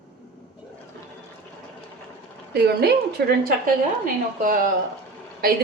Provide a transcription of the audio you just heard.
ఇదిగోండి చూడండి, చక్కగా నేను ఒక 5